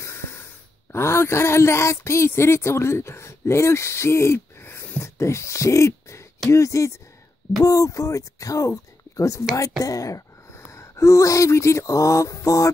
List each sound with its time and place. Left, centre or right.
0.0 s snort: left
0.9 s speech: left